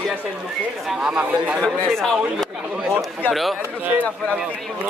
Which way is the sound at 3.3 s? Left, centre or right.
Centre.